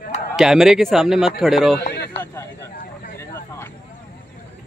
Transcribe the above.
कैमरे के सामने मत खड़े रहो।